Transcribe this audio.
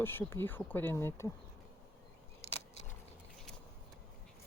Щоб їх укорінити.